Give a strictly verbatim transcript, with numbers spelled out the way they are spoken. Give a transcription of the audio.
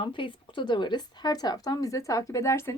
Facebook'ta da varız. Her taraftan bizi takip ederseniz.